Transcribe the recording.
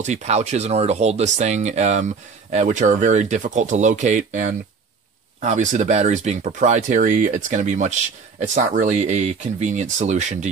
Pouches in order to hold this thing, which are very difficult to locate, and obviously the batteries being proprietary, it's going to be much, it's not really a convenient solution to